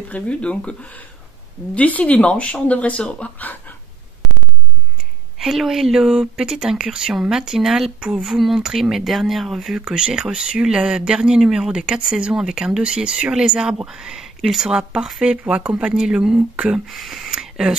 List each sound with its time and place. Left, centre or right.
0.1 s speech: left
5.4 s speech: centre
9.8 s speech: centre
15.4 s speech: right
16.9 s speech: centre
17.3 s a sound: centre